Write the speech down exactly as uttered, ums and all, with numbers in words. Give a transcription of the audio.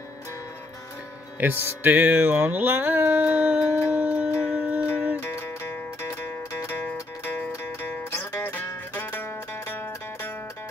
It's still on the line.